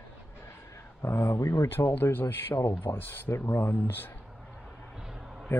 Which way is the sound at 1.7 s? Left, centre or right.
Left.